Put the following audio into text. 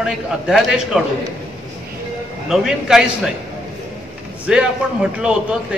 एक अध्यादेश काढून नवीन काहीच नाही, जे आपण म्हटलं होतं ते.